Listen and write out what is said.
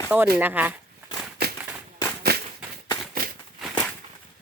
ต้นนะคะ